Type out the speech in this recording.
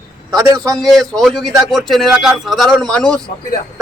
তাদের সঙ্গে সহযোগিতা করছেন এলাকার সাধারণ মানুষ।